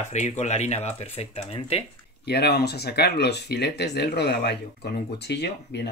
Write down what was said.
Freír con la harina va perfectamente. Y ahora vamos a sacar los filetes del rodaballo con un cuchillo bien